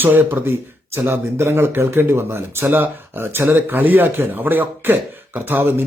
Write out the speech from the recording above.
ഈശോയെ പ്രതി ചില നിന്ദനങ്ങൾ കേൾക്കേണ്ടി വന്നാലും, ചിലരെ കളിയാക്കിയാലും അവിടെയൊക്കെ കർത്താവ്.